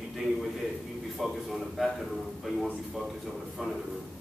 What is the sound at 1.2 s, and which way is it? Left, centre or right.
A man's voice, centre.